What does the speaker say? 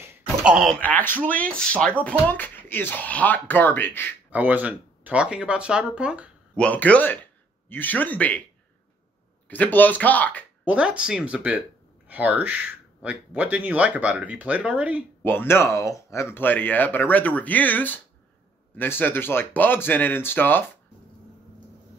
Actually, Cyberpunk is hot garbage. I wasn't talking about Cyberpunk? Well, good. You shouldn't be. Because it blows cock. Well, that seems a bit harsh. Like, what didn't you like about it? Have you played it already? Well, no, I haven't played it yet, but I read the reviews. And they said there's, like, bugs in it and stuff.